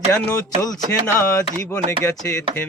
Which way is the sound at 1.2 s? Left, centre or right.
Left.